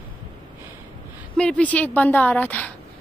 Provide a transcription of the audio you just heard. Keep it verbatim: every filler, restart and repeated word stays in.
मेरे पीछे एक बंदा आ रहा था।